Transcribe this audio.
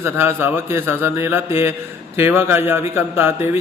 Satthā sāvake sāsane rate. Devakāyā abhikkantā, te.